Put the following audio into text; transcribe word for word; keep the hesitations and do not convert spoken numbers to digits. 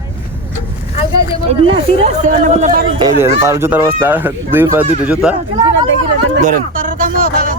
এই যে পার জুতার অবস্থা, দুই পা দুটো জুতা ধরেন।